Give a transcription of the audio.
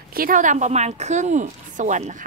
ขี้เถ้าดำประมาณครึ่งส่วนนะคะ